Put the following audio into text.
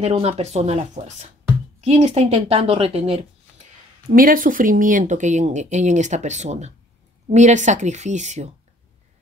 A una persona a la fuerza? ¿Quién está intentando retener? Mira el sufrimiento que hay en esta persona. Mira el sacrificio.